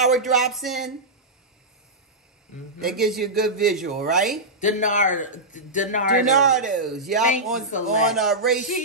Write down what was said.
Drops in. That gives you a good visual, right? DiNardo's. DiNardo's, yep. On Race.